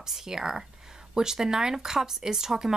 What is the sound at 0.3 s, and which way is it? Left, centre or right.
Speech, centre.